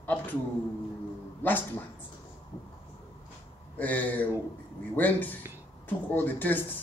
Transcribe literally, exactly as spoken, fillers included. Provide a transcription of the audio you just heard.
Up to last month, uh, we went, took all the tests.